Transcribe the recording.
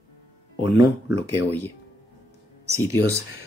o no lo que oye. Si Dios